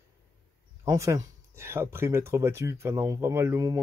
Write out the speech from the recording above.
Enfin, après m'être battu pendant pas mal de moments.